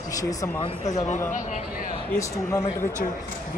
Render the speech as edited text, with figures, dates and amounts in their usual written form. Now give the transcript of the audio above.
وشیش سنمان دتا جاوے گا۔ اس ٹورنامنٹ وچ۔